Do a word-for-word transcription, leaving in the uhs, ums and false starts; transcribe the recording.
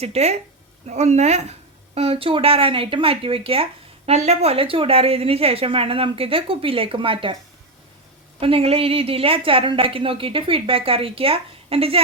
വെച്ചിട്ട് ഒന്ന് ചൂടാറാനായിട്ട് മാറ്റി വയ്ക്കുക. നല്ല പോലെ ചൂടാറിയതിന് ശേഷം വേണം നമുക്കിത് കുപ്പിയിലേക്ക് മാറ്റാൻ. അപ്പോൾ നിങ്ങൾ ഈ രീതിയിൽ അച്ചാറുണ്ടാക്കി നോക്കിയിട്ട് ഫീഡ്ബാക്ക് അറിയിക്കുക. എന്റെ.